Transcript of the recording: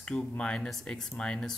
Cube minus x minus.